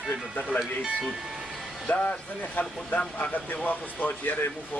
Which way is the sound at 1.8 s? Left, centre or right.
Left.